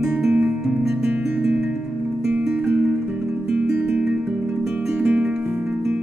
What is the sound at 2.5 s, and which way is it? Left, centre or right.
Music, right.